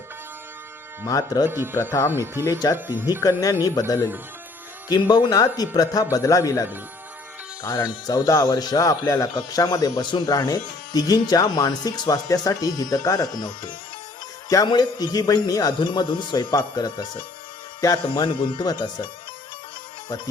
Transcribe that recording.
मात्र ती प्रथा मिथिलेच्या तिन्ही कन्यांनी बदलली. किंबहुना ती प्रथा बदलावी लागली, कारण 14 वर्ष आपल्याला कक्षामध्ये बसून राहणे तिघींच्या मानसिक स्वास्थ्यासाठी हितकारक नव्हते. त्यामुळे तिघी बहिणी अधूनमधून स्वयंपाक करत असत, त्यात मन गुंतवत असत. पती.